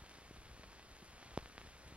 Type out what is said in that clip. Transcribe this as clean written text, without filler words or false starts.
(no speech)